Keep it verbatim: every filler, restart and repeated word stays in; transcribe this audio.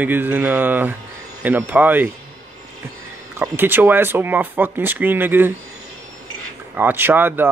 Niggas in a in a party. Get your ass over my fucking screen, nigga. I tried to.